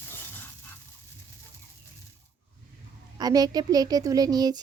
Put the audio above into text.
আমি একটা প্লেটে তুলে নিয়েছি।